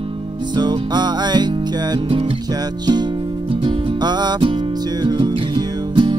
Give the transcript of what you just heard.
So I can catch up to you.